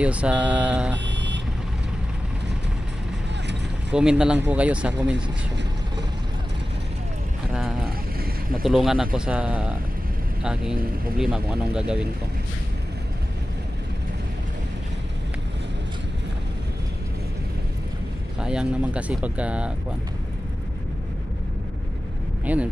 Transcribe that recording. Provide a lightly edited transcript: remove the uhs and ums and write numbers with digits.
Sa comment na lang po kayo sa comment section para matulungan ako sa aking problema kung anong gagawin ko. Sayang naman kasi pagka kuan. Ayun.